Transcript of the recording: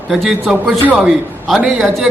त्याची चौकशी व्हावी आणि याचे.